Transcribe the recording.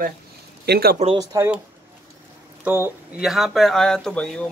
इनका पड़ोस था यो, तो यहाँ पे आया तो भाई वो।